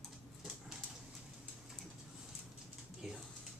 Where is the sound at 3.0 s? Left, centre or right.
Centre.